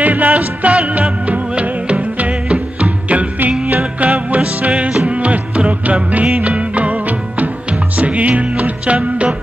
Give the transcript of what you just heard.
Hasta la muerte, que al fin y al cabo ese es nuestro camino, seguir luchando.